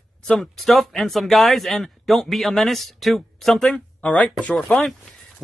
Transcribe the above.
Some stuff and some guys, and don't be a menace to something. Alright, sure, fine.